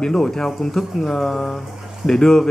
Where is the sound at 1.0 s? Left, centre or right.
Centre.